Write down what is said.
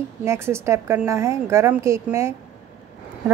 Next step करना है, गरम केक में।